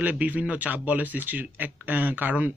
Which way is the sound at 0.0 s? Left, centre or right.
Right.